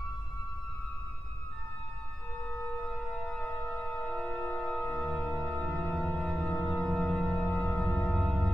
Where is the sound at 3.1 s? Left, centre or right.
Centre.